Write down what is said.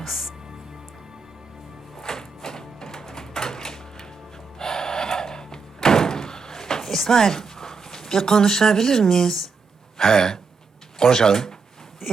İsmail, bir konuşabilir miyiz? He, konuşalım.